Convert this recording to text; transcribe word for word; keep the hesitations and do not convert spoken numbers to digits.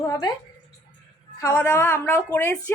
হবে। খাওয়া দাওয়া আমরাও করে এসেছি।